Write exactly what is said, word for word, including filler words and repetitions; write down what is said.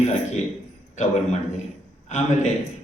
ಹಾಕಿ cover ಮಾಡಿದೆ. ಆಮೇಲೆ.